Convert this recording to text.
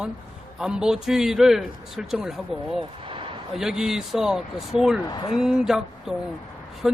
안보주의를 설정을 하고 여기서 그 서울 동작동.